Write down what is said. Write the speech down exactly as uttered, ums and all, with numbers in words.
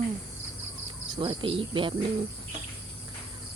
สวยไปอีกแบบหนึ่ง